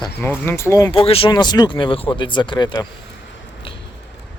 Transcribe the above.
Так, ну, одним словом, поки що в нас люк не виходить закрити.